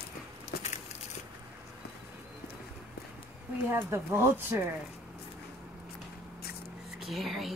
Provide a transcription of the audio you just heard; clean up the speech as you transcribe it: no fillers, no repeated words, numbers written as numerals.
We have the vulture. Scary.